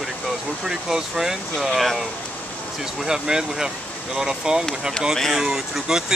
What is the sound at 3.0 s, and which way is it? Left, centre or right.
Speech, centre.